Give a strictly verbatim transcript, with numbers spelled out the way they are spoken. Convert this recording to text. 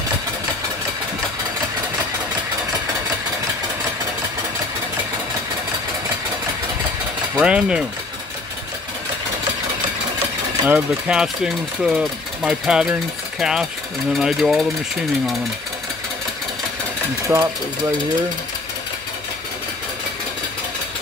Brand new. I have the castings, uh, my patterns cast, and then I do all the machining on them. The shop is right here.